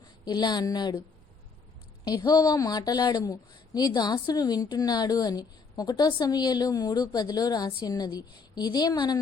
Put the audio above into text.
ఇలా అన్నాడు, యెహోవా మాటలాడుము, నీ దాసుడు వింటున్నాడు అని 1 సమూయేలు 3:10లో రాసి ఉన్నది. ఇదే మనం.